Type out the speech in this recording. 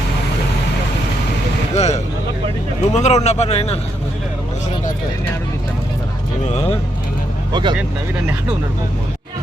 నువ్వు ముందర ఉండబ్బా నాయన. ఓకే. నవీన్ అన్న ఉన్నాడు.